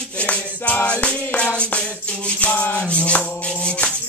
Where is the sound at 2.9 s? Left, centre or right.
Left.